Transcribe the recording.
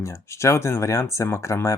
Ще один варіант — це макраме.